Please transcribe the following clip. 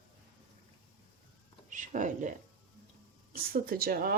Şöyle ısıtacağım.